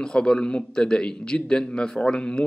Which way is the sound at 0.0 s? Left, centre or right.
Centre.